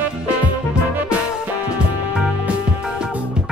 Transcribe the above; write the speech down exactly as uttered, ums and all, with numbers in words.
(no speech)